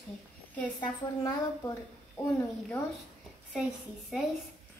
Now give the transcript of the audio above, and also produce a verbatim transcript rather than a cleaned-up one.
Que está formado por uno y dos, seis y seis,